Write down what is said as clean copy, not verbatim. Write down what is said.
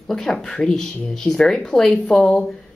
Look how pretty she is. She's very playful.